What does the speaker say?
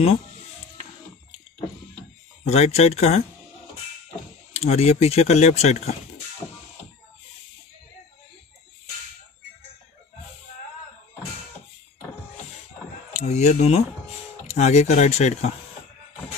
दोनों right side का है और ये पीछे का लेफ्ट साइड का। और ये दोनों आगे का राइट साइड का।